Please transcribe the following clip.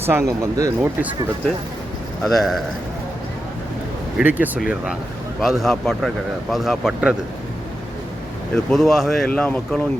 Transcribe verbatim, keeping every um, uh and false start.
அரசாங்கம் வந்து நோட்டீஸ் கொடுத்து அதை இடிக்க சொல்லிடுறாங்க. பாதுகாப்பற்ற பாதுகாப்பற்றது இது. பொதுவாகவே எல்லா மக்களும்.